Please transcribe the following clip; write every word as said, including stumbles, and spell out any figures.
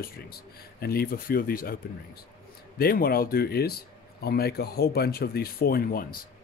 Rings and leave a few of these open rings. Then what I'll do is I'll make a whole bunch of these four in ones.